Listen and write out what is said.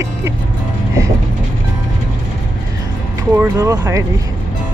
Poor little Heidi.